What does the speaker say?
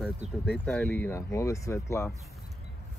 Tieto detaily na hmlové svetlá.